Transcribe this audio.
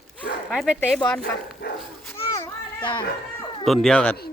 ไปเตะบอลไป จ้า ต้นเดียวกัน